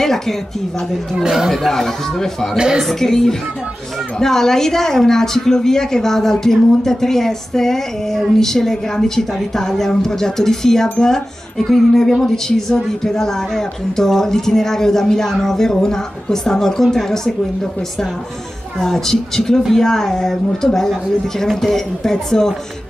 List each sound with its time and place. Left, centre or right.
0.0 s a woman's voice: centre
1.5 s a woman's voice: centre
2.5 s speech: centre
2.8 s a woman's voice: centre
18.8 s a woman's voice: centre